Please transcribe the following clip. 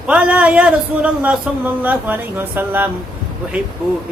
ক্বালা ইয়া রাসূলুল্লাহ সাল্লাল্লাহু আলাইহি ওয়াসাল্লাম উহিব্বু।